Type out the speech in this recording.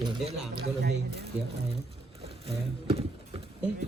เดี๋ยวหลังคนละเพลงเดี๋ยวอะไรนะ นะ เอ๊ะ